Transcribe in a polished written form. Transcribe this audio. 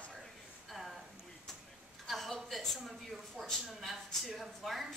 I hope that some of you are fortunate enough to have learned.